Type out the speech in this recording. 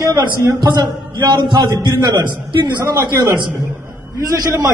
Versin ya. Pazar, yarın tatil birinde versin. 1 Nisan'a mahkeme versin beni. Yüzleşelim.